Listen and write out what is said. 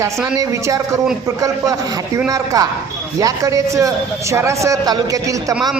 शासनाने विचार करून प्रकल्प हटविणार का, याकडेच शहरासह तालुक्यातील तमाम.